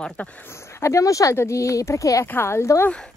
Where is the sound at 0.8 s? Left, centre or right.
Left.